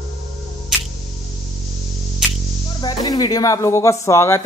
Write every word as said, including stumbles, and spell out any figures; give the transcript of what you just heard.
और बेहतरीन वीडियो में आप लोगों का स्वागत।